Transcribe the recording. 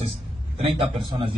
30 personas.